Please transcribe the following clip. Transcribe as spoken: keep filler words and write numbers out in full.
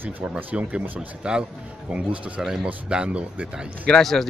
Información que hemos solicitado, con gusto estaremos dando detalles. Gracias.